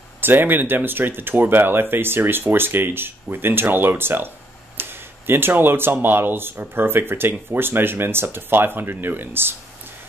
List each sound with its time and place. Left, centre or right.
0.2 s speech: right